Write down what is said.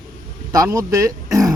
তার মধ্যে